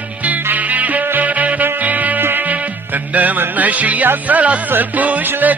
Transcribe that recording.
እንደምነሽ እያሰላሰልኩሽ።